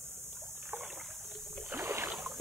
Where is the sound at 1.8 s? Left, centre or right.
Right.